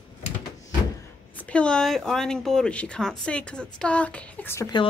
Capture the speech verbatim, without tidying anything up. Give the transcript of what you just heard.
This pillow, ironing board, which you can't see because it's dark, extra pillow.